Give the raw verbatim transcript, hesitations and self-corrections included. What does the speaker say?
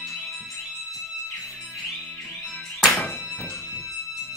(no speech)